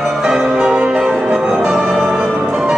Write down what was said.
(no speech)